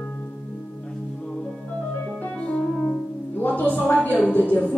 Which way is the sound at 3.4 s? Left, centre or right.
Left.